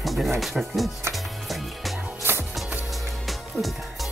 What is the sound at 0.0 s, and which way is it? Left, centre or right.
Music, centre.